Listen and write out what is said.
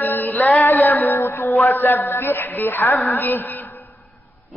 لا يموت وسبح بحمده.